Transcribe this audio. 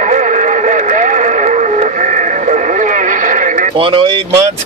108 Monte.